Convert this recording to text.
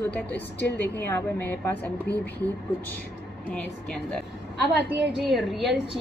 होता है। तो स्टिल देखें यहाँ पर मेरे पास अभी भी कुछ है इसके अंदर। अब आती है जी रियल।